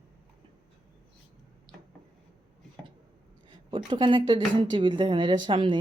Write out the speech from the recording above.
একটুখানি একটা dressing table দেখেন, এটা সামনে।